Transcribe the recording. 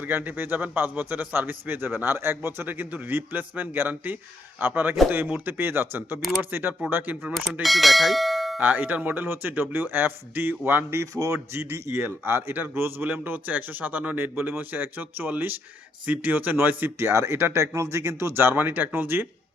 Guarantee পেয়ে যাবেন, 5 বছরের সার্ভিস পেয়ে যাবেন, আর 1 বছরের কিন্তু রিপ্লেসমেন্ট গ্যারান্টি আপনারা কিন্তু এই মুহূর্তে পেয়ে যাচ্ছেন। তো ভিউয়ার্স, এটার প্রোডাক্ট ইনফরমেশনটা একটু দেখাই। এটার মডেল হচ্ছে WFD1D4GDEL, আর এটার গ্রোস ভলিউমটা হচ্ছে 157, নেট ভলিউম হচ্ছে 144, সিফটি হচ্ছে 9 সিফটি। আর এটা টেকনোলজি কিন্তু জার্মানি টেকনোলজি।